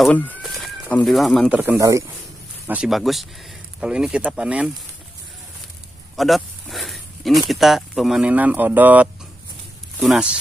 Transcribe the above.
Daun alhamdulillah aman terkendali, masih bagus. Kalau ini kita panen odot, ini kita pemanenan odot tunas.